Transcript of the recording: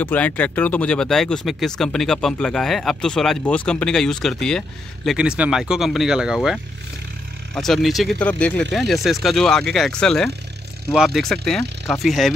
पुराने ट्रैक्टर हो तो मुझे बताया कि उसमें किस कंपनी का पंप लगा है। अब तो स्वराज बोस कंपनी का यूज़ करती है, लेकिन इसमें माइको कंपनी का लगा हुआ है। अच्छा, अब नीचे की तरफ देख लेते हैं। जैसे इसका जो आगे का एक्सल है वो आप देख सकते हैं काफ़ी हैवी।